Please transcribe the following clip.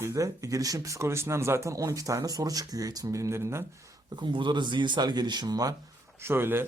Gelişim psikolojisinden zaten 12 tane soru çıkıyor eğitim bilimlerinden. Bakın burada da zihinsel gelişim var. Şöyle.